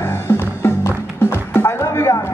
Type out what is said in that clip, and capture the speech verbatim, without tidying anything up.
I love you guys.